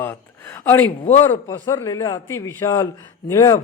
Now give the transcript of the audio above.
आणि वर पसरलेल्या अतिविशाल निळ्या.